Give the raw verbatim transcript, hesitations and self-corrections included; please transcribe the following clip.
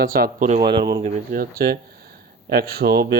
চাঁদপুরে ব্রয়লার মুরগি বিক্রি হচ্ছে একশো।